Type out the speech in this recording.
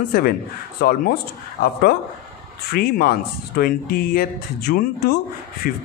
7. So almost after 3 months, 20th June to